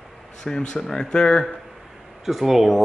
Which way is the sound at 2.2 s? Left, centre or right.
Centre.